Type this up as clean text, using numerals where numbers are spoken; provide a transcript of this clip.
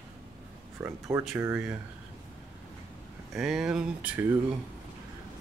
Front porch area, and two.